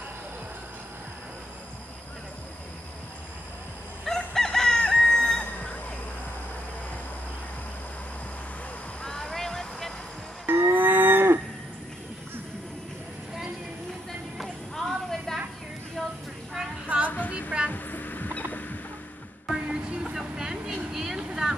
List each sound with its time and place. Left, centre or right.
4.0 s chicken: centre
5.4 s a sound: left
9.0 s vehicle: centre
10.4 s livestock: right
14.4 s clip-clop: centre
16.0 s a sound: centre
17.3 s a sound: right
17.6 s vehicle: left
19.4 s vehicle: centre